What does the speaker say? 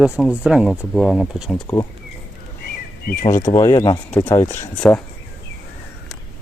Są wzdręgą, co była na początku. Być może to była jedna w tej całej trzynce.